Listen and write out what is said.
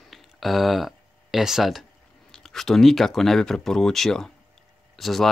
E sad, što nikako ne bi preporučio za.